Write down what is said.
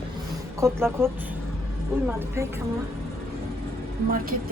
Kotla kot uymadı pek ama market.